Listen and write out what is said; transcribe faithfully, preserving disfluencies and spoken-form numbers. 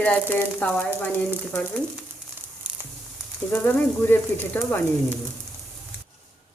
Fry pan, তাওয়ায় বানিয়ে নিতে পারবেন। এভাবে আমি গুড়ের পিঠেটাও বানিয়ে নেব।